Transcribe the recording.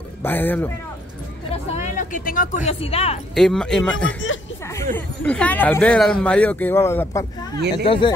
Vaya diablo. Pero saben lo que tengo curiosidad. Al ver al marido que llevaba la par. Entonces.